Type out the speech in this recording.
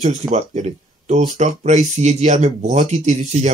की बात करें तो stock price CAGR में बहुत ही तेजी से।